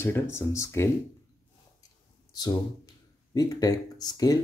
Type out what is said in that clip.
Consider some scale. So we take scale.